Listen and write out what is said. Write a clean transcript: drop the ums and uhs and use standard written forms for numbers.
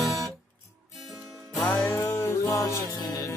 Why who's watching?